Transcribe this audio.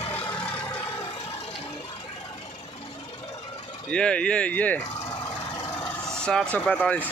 ये 745।